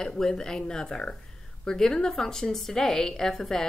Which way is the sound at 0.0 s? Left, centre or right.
Centre.